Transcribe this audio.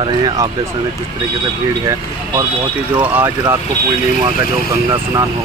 रहे हैं। आप देख सकते हैं किस तरीके से भीड़ है और बहुत ही जो आज रात को पूर्णिमा का जो गंगा स्नान हो।